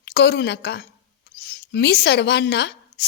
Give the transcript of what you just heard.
करू नका. मी सर्वांना.